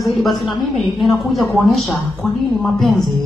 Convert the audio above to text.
Zaidi basi na mimi ninakuja kuonyesha kwa nini mapenzi.